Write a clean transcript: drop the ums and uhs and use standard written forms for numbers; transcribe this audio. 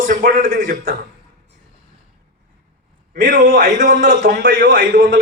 Important thing చెప్తాను. మీరు 590 500.